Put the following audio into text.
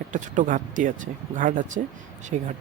একটা ছোট্ট ঘাটতি আছে, ঘাট আছে, সেই ঘাট।